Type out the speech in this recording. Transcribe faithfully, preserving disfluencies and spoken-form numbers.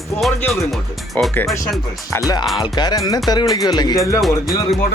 Original remote. Okay. Fresh and fresh. അല്ല, ആൾക്കാർ എന്നെ തെറി വിളിക്കുമല്ലെങ്കിൽ. ഇതല്ല, ഒറിജിനൽ റിമോട്ട്.